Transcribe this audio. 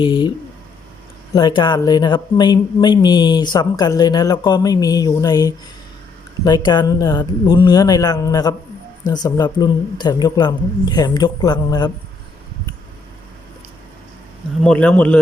รายการเลยนะครับ ไม่มีซ้ำกันเลยนะ แล้วก็ไม่มีอยู่ใน รายการลุ้นเนื้อในลังนะครับนะสำหรับรุ่นแถมยกลังแถมยกลังนะครับ หมดแล้วหมดเลย